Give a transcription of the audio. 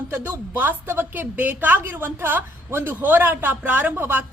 ವಾಸ್ತವಕ್ಕೆ ಬೇಕಾಗಿರುವಂತಹ ಒಂದು ಹೋರಾಟ ಪ್ರಾರಂಭವಾಗ್ತಾ.